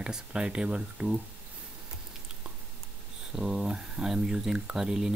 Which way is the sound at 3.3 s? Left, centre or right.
Centre.